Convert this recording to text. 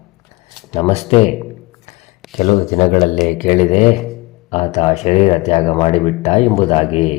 ನಮಸ್ತೆ. ಕೆಲವು ದಿನಗಳಲ್ಲೇ ಕೇಳಿದೆ, ಆತ ಶರೀರ ತ್ಯಾಗ ಮಾಡಿಬಿಟ್ಟ ಎಂಬುದಾಗಿ.